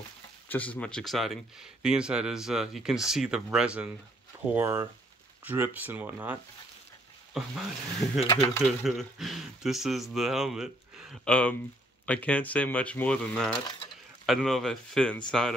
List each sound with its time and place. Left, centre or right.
0.5 s speech: centre
7.3 s speech: centre
8.0 s speech: left
8.4 s speech: centre